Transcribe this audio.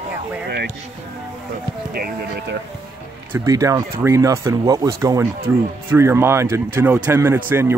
Yeah, where? Thank you. Yeah, you're good right there. To be down 3-0, what was going through your mind to know 10 minutes in you